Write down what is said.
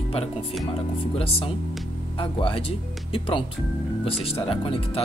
Para confirmar a configuração, aguarde e pronto! Você estará conectado.